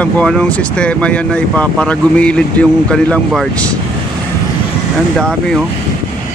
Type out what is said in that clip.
Kung anong sistema yan na para gumilid yung kanilang barge. Ang dami oh.